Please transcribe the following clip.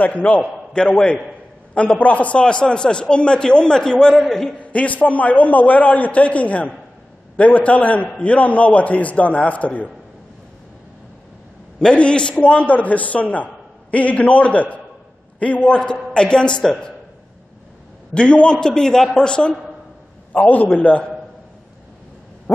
Like, no, get away. And the Prophet ﷺ says, Ummati, Ummati, where are he? He's from my ummah, where are you taking him? They would tell him, you don't know what he's done after you. Maybe he squandered his sunnah. He ignored it. He worked against it. Do you want to be that person? A'udhu billah.